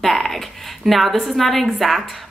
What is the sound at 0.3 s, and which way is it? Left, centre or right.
Speech, centre.